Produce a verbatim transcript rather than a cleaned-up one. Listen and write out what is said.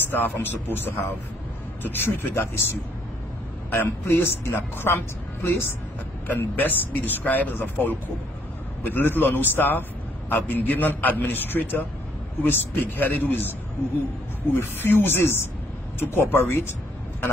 Staff I'm supposed to have to treat with that issue. I am placed in a cramped place that can best be described as a foul coop with little or no staff. I've been given an administrator who is pig-headed, who is who, who, who refuses to cooperate. And